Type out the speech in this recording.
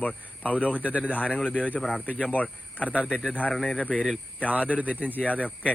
പൗരോഹിത്യത്തിന്റെ ദാനങ്ങൾ ഉപയോഗിച്ച് പ്രാർത്ഥിക്കുമ്പോൾ കർത്താവ് തെറ്റിദ്ധാരണയുടെ പേരിൽ യാതൊരു തെറ്റും ചെയ്യാതെയൊക്കെ.